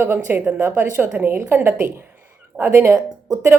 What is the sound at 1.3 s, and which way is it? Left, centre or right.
A woman's voice, right.